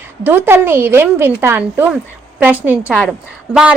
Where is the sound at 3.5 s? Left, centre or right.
Centre.